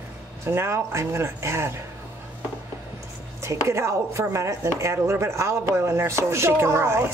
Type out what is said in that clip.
So now I'm gonna add, take it out for a minute, then add a little bit of olive oil in there so she can rise.